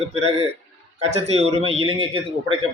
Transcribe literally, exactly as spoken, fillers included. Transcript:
பிறகு கச்சத்தீவு உரிமை இலங்கைக்கு ஒப்படைக்க.